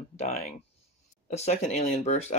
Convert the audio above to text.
dying. A second alien burst